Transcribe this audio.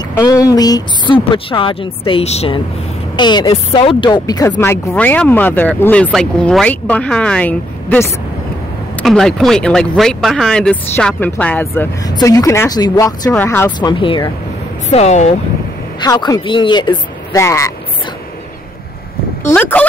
Only supercharging station. And it's so dope because my grandmother lives like right behind this, I'm like pointing, like right behind this shopping plaza. So you can actually walk to her house from here. So how convenient is that? Look who